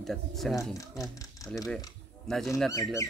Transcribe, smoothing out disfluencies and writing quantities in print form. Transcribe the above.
That same thing. Hoile bi najani na thakile.